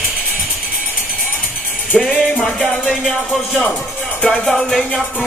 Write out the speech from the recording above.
Vem Magalenha Rojão, traz a lenha pro